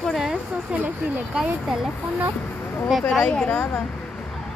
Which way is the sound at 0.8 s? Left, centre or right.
Right.